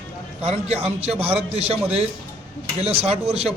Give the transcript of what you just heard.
कारण की आमच्या भारत देशामध्ये गेल्या 60 वर्ष.